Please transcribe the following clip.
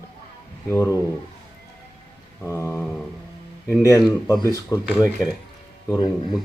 ಇವರು Indian public school Turuvekere ಇವರು.